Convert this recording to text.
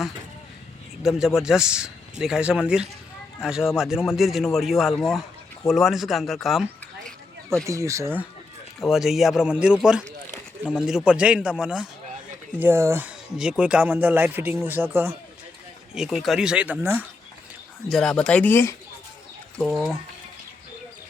એકદમ જબરજસ્ત દેખાય છે મંદિર. આ છે મહાદેવનું મંદિર, જેનું વડિયો હાલમાં ખોલવાનું છે, કારણ કે કામ પતી ગયું છે. હવે જઈએ આપણે મંદિર ઉપર અને મંદિર ઉપર જઈને તમને જે કોઈ કામ અંદર લાઇટ ફિટિંગનું છે કે એ કોઈ કર્યું છે એ તમને જરા બતાવી દઈએ. તો.